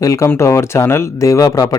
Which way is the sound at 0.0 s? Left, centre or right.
Left.